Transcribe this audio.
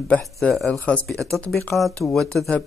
البحث الخاص بالتطبيقات وتذهب.